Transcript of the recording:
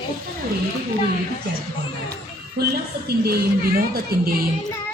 പുത്തനൊരു കൂടി എഴുതി ചേർത്തുകൊണ്ട് ഉല്ലാസത്തിന്റെയും വിനോദത്തിന്റെയും.